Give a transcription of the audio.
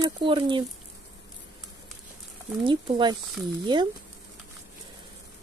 Корни неплохие.